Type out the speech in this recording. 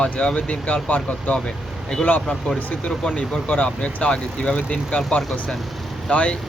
যেভাবে দিনকাল পার করতে হবে, এগুলো আপনার পরিস্থিতির উপর নির্ভর করে আপনি হচ্ছে আগে কীভাবে দিনকাল পার করছেন। তাই।